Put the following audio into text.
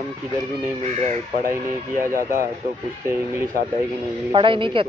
किधर भी नहीं मिल रहा है. पढ़ाई नहीं किया जाता तो पूछते इंग्लिश आता है कि नहीं, इंग्लिश. पढ़ाई नहीं किया.